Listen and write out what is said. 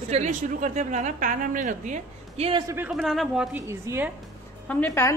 तो चलिए शुरू करते हैं बनाना। पैन हमने रख दिए। ये रेसिपी को बनाना बहुत ही ईजी है। हमने पैन